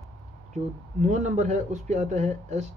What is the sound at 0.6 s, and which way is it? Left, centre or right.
Speech, right.